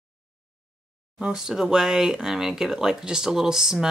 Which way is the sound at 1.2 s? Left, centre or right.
Centre.